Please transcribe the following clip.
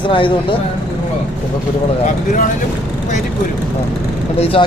ആയതുകൊണ്ട് ഇപ്പൊ കുരുമുളകാണ്. ഈ.